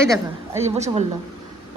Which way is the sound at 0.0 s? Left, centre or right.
Centre.